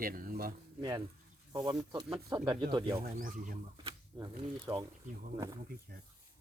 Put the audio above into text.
เด่นบ่ แม่นเพราะว่ามันส้นกันอยู่ตัวเดียว แม่สีเห็นบ่ เออมันมีสอง นี่ของพี่แขก